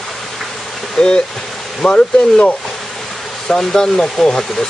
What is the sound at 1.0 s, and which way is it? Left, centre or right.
Speech, centre.